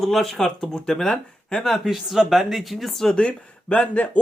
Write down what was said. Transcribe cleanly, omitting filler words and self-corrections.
Çıkarttı muhtemelen. Hemen peşi sıra ben de ikinci sıradayım. Ben de.